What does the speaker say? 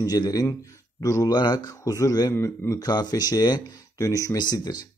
Düşüncelerin durularak huzur ve mükafeşeye dönüşmesidir.